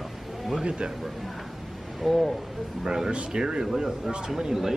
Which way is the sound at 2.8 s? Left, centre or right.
Centre.